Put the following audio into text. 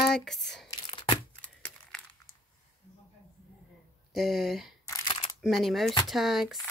Tags, the Minnie Mouse tags.